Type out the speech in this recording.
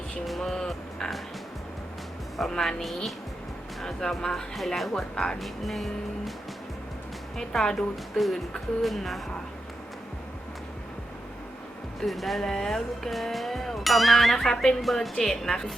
Shimmer อ่ะ ประมาณนี้ เราจะมาไฮไลท์หัวตานิดนึง ให้ตาดูตื่นขึ้นนะคะ ตื่นได้แล้วลูกแก้ว ต่อมานะคะเป็นเบอร์ 7นะคะ